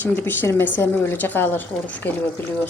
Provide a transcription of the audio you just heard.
Şimdi pişirmesem öylece kalır. Oruç geliyor biliyorsun.